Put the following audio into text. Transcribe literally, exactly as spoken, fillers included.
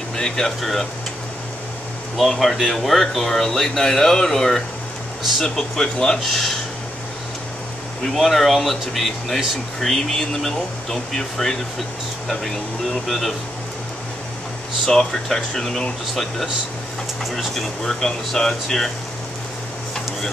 Make after a long hard day of work or a late night out or a simple quick lunch. We want our omelet to be nice and creamy in the middle. Don't be afraid if it's having a little bit of softer texture in the middle, just like this. We're just gonna work on the sides here. We're gonna